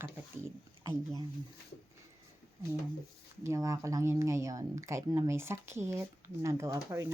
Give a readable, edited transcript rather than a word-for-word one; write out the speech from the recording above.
Kapatid. Ayan. Ayan. Ginawa ko lang yan ngayon. Kahit na may sakit, ginagawa pa rin.